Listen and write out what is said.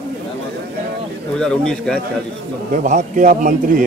2019 का है, 40। विभाग के आप मंत्री हैं।